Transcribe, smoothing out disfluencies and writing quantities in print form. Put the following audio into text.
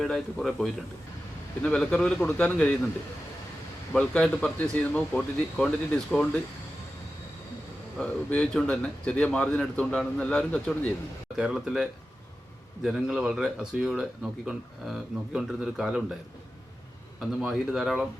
ആയിട്ട് കുറേ പോയിട്ടുണ്ട്. പിന്നെ വിലക്കുറവിൽ കൊടുക്കാനും കഴിയുന്നുണ്ട്. ബൾക്കായിട്ട് പർച്ചേസ് ചെയ്യുമ്പോൾ ക്വാണ്ടിറ്റി ഡിസ്കൗണ്ട് ഉപയോഗിച്ചുകൊണ്ട് തന്നെ ചെറിയ മാർജിൻ എടുത്തുകൊണ്ടാണ് ഇന്ന് എല്ലാവരും കച്ചവടം ചെയ്യുന്നത്. കേരളത്തിലെ ജനങ്ങൾ വളരെ അസൂയയോടെ നോക്കിക്കൊണ്ടിരുന്നൊരു കാലമുണ്ടായിരുന്നു. അന്ന് മാഹിയിൽ ധാരാളം.